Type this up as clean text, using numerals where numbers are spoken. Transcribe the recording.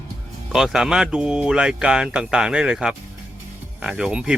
ก็สามารถดูรายการต่างๆได้เลยครับ เดี๋ยวผมพิมพ์